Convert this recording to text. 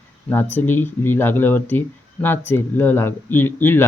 नाचली ली लागल्यावरती नाचेल, ल लाग इल.